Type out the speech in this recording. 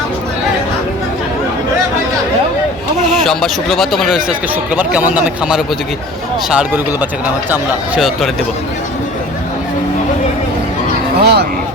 সোমবার শুক্রবার তোমার রয়েছে আজকে শুক্রবার, কেমন দামে খামার উপযোগী ষাঁড় গরুগুলো বাচ্চা কেনা হচ্ছে আমরা সে তথ্যটা দেবো। হ্যাঁ।